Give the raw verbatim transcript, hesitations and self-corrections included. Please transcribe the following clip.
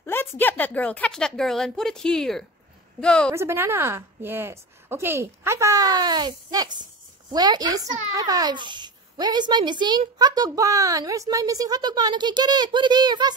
Let's get that girl. Catch that girl and put it here. Go. Where's the banana? Yes. Okay. High five. Next. Where is high five? Shh. Where is my missing hot dog bun? Where's my missing hot dog bun? Okay, get it. Put it here. Fast.